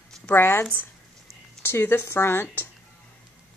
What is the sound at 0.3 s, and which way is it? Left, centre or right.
Speech, left.